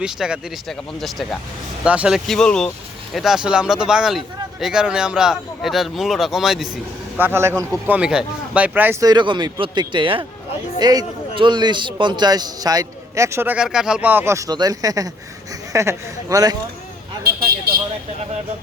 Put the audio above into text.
20 টাকা, 30 টাকা, 50 টাকা। তো আসলে কি বলবো, এটা আসলে আমরা তো বাঙালি, এই কারণে আমরা এটার মূল্যটা কমাই দিছি। কাঁঠাল এখন খুব কমই খায় ভাই। প্রাইস তো এরকমই প্রত্যেকটাই, হ্যাঁ, এই 40, 50, 60, 100 টাকার কাঁঠাল পাওয়া কষ্ট, তাই না? মানে।